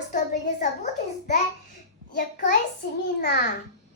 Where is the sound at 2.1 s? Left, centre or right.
Left.